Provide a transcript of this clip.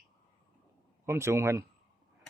ความสูงเพิ่น